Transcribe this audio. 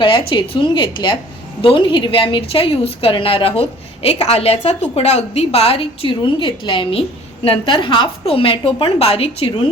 कळ्या चेचून घेतल्यात. 2 हिरव्या मिरच्या यूज करणार आहोत. एक आल्याचा तुकडा अगदी बारीक चिरून घेतलाय मी. नंतर हाफ टोमॅटो पण बारीक चिरून.